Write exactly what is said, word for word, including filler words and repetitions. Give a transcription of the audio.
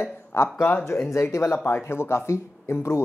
आपका जो एंजाइटी वाला पार्ट है वो काफ़ी इंप्रूव।